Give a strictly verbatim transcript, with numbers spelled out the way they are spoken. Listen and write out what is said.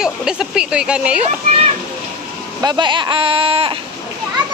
Yuk, udah sepi tuh ikannya, yuk. Bye-bye, Aa.